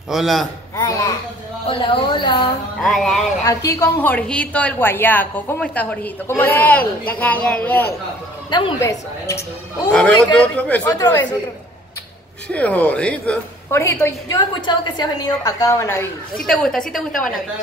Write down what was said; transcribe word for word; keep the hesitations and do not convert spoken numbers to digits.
Hola. Hola. Hola, hola. Hola, hola. Aquí con Jorgito el Guayaco. ¿Cómo estás, Jorgito? ¿Cómo Bien, bien, bien. Dame un beso. Uy, a ver, otro, otro beso. Otro beso, otro beso. Sí, Jorgito. Jorgito, yo he escuchado que se has venido acá a Manabí. ¿Sí te gusta? ¿Sí te gusta Manabí?